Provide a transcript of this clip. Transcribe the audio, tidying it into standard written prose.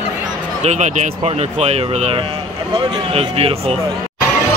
There's my dance partner Clay over there. It was beautiful.